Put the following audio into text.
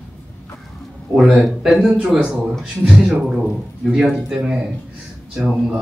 원래 뺏는 쪽에서 심리적으로 유리하기 때문에 제가 뭔가.